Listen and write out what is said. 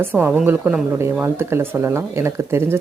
So அவங்களுக்கும் நம்மளுடைய வாழ்த்துக்களை சொல்லலாம். எனக்கு தெரிஞ்ச.